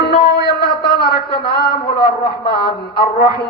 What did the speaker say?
আল্লাহ তাআলার একটা নাম হলো আর রহমান আর রহিম।